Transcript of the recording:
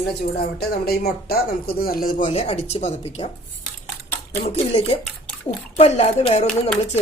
എണ്ണ ചൂടാവട്ടെ. നമ്മുടെ ഈ മുട്ട നമുക്കൊന്ന് നല്ലതുപോലെ അടിച്ച് പതപ്പിക്കാം. നമുക്കിതിലേക്ക് ഉപ്പല്ലാതെ വേറൊന്നും നമ്മൾ